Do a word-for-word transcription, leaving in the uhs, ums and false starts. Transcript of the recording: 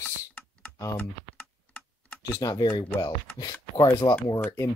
Um, just not very well. Requires a lot more input.